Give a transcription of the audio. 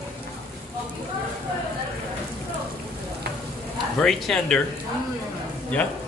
Very tender. Yeah.